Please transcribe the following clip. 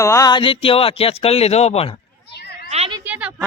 વાહ આદિત્ય, વાહ, કેચ કરી લીધો પણ. આદિત્ય તો.